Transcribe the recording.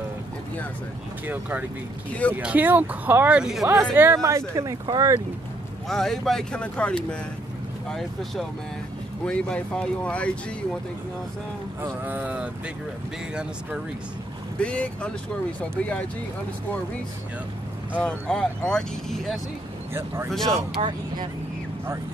And Beyonce. Kill Cardi B. Kill Cardi. Why is everybody killing Cardi? Wow, everybody killing Cardi, man. All right, for sure, man. When anybody follow you on IG, you want to think, you know what I'm saying? Oh, big underscore Reese. Big underscore Reese. So BIG underscore Reese. Yep. REESE? Yep. For sure. REF. R.